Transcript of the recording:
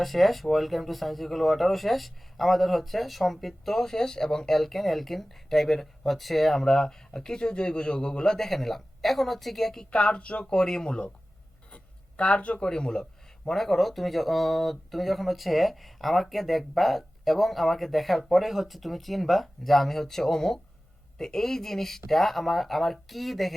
শেষ, welcome to science equal ওয়াটারও শেষ, আমাদের হচ্ছে সম্পৃক্ত শেষ এবং অ্যালকেন অ্যালকিন টাইপের হচ্ছে আমরা কিছু জৈব যৌগগুলো দেখে নিলাম। এখন হচ্ছে কি কি কার্যকরীমূলক। কার্যকরীমূলক মনে করো তুমি যখন হচ্ছে আমাকে দেখবা এবং আমাকে দেখার পরে হচ্ছে তুমি চিনবা যে আমি হচ্ছে অমুক। তো এই জিনিসটা আমার আমার কি দেখে।